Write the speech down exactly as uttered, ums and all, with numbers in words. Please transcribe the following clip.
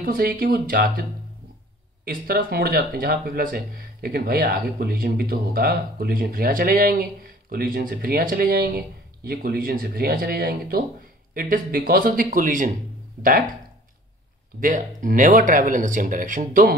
बिल्कुल सही कि वो जाते इस तरफ मुड़ जाते हैं जहाँ पे प्लस है, लेकिन भाई आगे कोलिजन भी तो होगा, कोलिजन फिर यहाँ चले जाएंगे, कोलिजन से फिर यहाँ चले जाएंगे, ये कोलिजन से फिर यहाँ चले जाएंगे। तो it is because of the collision that they never travel in the same direction, though।